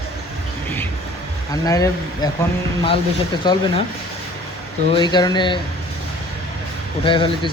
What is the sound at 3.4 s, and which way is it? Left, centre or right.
Speech, centre.